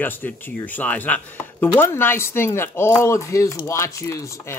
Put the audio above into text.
Adjust it to your size. Now, the one nice thing that all of his watches